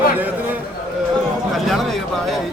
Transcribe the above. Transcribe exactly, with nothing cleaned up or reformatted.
അദ്ദേഹത്തിന് ഏഹ്, കല്യാണം കഴിക്കാൻ പ്രായമായി.